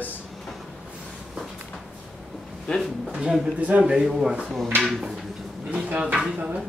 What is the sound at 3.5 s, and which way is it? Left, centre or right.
Speech, right.